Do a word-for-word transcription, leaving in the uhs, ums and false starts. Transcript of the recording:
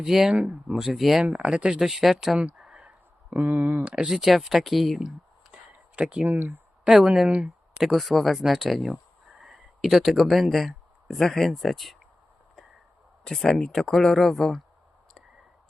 Wiem, może wiem, ale też doświadczam mm, życia w, takiej, w takim pełnym tego słowa znaczeniu. I do tego będę zachęcać. Czasami to kolorowo.